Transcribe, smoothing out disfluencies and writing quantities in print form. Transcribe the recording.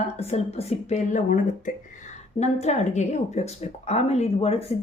ಸ್ವಲ್ಪ ಸಿಪ್ಪೆ ಎಲ್ಲ ಒಣಗುತ್ತೆ, ನಂತರ ಅಡುಗೆಗೆ ಉಪಯೋಗಿಸ್ಬೇಕು. ಆಮೇಲೆ ಇದು ಒಣಗಿಸಿದ.